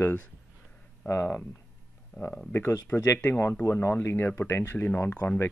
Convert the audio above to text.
Because projecting onto a nonlinear, potentially nonconvex